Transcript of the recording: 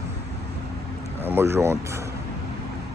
Tamo junto.